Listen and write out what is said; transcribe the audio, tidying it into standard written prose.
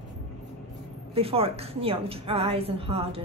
Before it, you know, dries and hardens.